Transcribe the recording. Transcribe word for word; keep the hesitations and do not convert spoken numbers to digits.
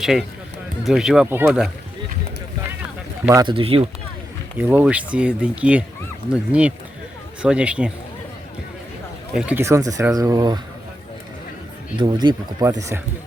Ще й дощова погода. Багато дощів. І ловиш ці деньки, ну, дні сонячні. Як тільки сонце, зразу до води покупатися.